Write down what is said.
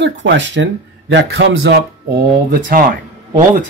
Question that comes up all the time.